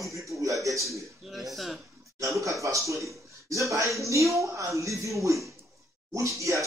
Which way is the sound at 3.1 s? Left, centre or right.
Right.